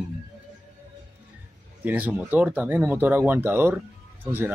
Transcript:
Tiene su motor también, un motor aguantador, funciona.